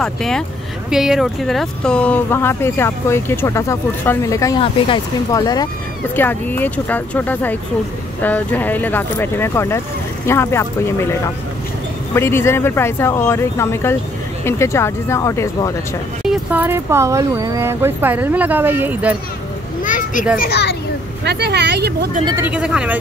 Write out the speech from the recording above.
आते हैं PIA road की तरफ, तो वहाँ पे से आपको एक ये छोटा सा फूड स्टॉल मिलेगा। यहाँ पे एक ice cream parlour है, उसके आगे ये छोटा छोटा सा एक फूड जो है लगा के बैठे हुए हैं कॉर्नर, यहाँ पे आपको ये मिलेगा। बड़ी रीज़नेबल प्राइस है और इकनॉमिकल इनके चार्जेस हैं और टेस्ट बहुत अच्छा है। ये सारे पागल हुए हुए हैं, कोई स्पाइरल में लगा हुआ है, ये इधर इधर वैसे है ये बहुत गंदे तरीके से खाने वाली।